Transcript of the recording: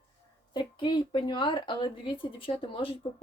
Такий пенюар, але дивіться, дівчата можуть.